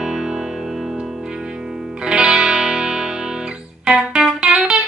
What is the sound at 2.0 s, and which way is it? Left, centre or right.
Music, centre.